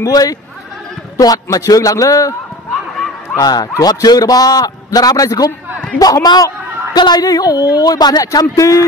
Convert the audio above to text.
មួយទាត់មួយជើងឡើងលើ បាទ ជាប់ជើងរបស់តារាបណ្ដាញសង្គម បោះមកកន្លែងនេះ អូយ បាទ អ្នកចាំទី។